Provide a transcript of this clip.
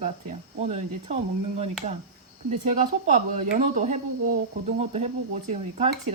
것 같아요. 오늘 이제 처음 먹는 거니까. 근데 제가 솥밥을 연어도 해보고 고등어도 해보고 지금 이 갈치.